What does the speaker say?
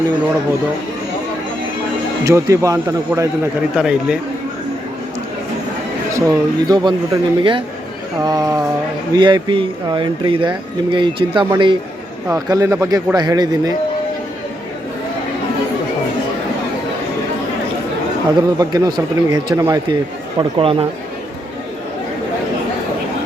ನೀವು ನೋಡ್ಬೋದು. ಜ್ಯೋತಿಬಾ ಅಂತಲೂ ಕೂಡ ಇದನ್ನು ಕರೀತಾರೆ ಇಲ್ಲಿ. ಸೊ ಇದು ಬಂದ್ಬಿಟ್ಟು ನಿಮಗೆ VIP entry ಇದೆ. ನಿಮಗೆ ಈ ಚಿಂತಾಮಣಿ ಕಲ್ಲಿನ ಬಗ್ಗೆ ಕೂಡ ಹೇಳಿದ್ದೀನಿ. ಅದರ ಬಗ್ಗೆನೂ ಸ್ವಲ್ಪ ನಿಮಗೆ ಹೆಚ್ಚಿನ ಮಾಹಿತಿ ಪಡ್ಕೊಳ್ಳೋಣ.